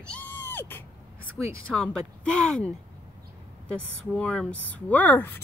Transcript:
Eek! Squeaked Tom, but then the swarm swerved.